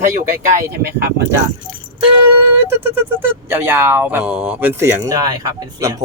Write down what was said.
ถ้าอยู่ใกล้ๆใช่ไหมครับ มันจะ ตืดตืดตืดตืดตืดยาวๆแบบ อ๋อ เป็นเสียง ใช่ครับเป็นเสียง ลำโพ